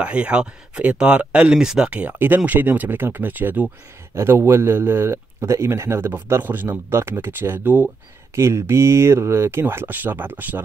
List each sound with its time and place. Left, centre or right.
0.0 s speech: centre
8.4 s speech: right